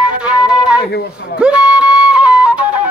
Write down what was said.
Alayhi wa sallam.